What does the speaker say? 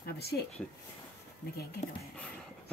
Absi. Si. Nagenggen.